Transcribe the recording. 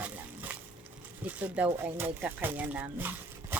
Lang. Ito daw ay may kakayanan.